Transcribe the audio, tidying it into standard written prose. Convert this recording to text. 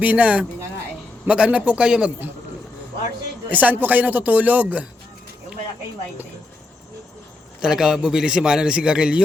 Na. Sabi na nga eh. Mag-ano na po kayo, Warsi, saan po kayo natutulog? Yung malaki, mighty. Talaga bumili si Mana ng sigarilyo.